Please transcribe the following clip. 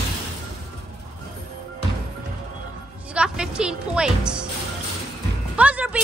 She's got 15 points. Buzzer beater.